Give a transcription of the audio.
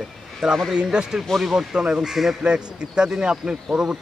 তাহলে আমাদের ইন্ডাস্ট্রির পরিবর্তন এবং সিনেপ্লেক্স ইত্যাদি নিয়ে আপনি পরবর্তী।